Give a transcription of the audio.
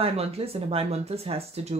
Bi-monthlies, and the bi-monthlies has to do